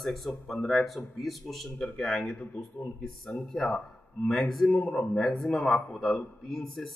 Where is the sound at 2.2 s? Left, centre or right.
Left.